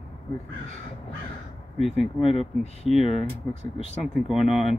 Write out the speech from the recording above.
What do you think? Right up in here, looks like there's something going on.